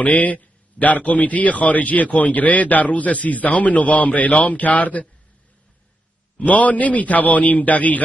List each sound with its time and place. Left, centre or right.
0.0 s a man's voice: left
6.4 s a man's voice: left